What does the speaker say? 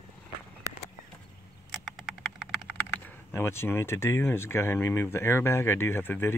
Now what you need to do is go ahead and remove the airbag. I do have a video.